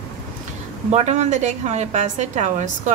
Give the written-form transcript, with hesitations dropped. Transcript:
Bottom of the deck हमारे पास है tower.